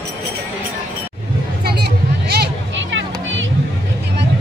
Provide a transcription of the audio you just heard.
चलिए।